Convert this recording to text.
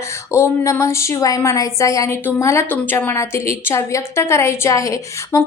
ओम नमः शिवाय म्हणायचं आहे आणि तुम्हाला तुमच्या मनातील इच्छा व्यक्त करायची आहे. मग.